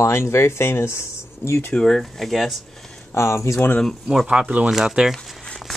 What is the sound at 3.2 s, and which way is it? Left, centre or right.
Speech, left.